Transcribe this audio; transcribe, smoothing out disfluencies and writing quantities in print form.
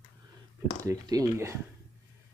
फिर देखते हैं ये।